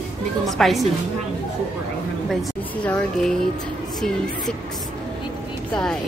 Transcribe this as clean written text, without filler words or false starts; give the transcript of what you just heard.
Spicy. Super anghang. But this is our gate, C6. Thai.